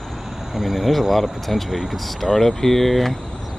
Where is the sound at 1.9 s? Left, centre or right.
Centre.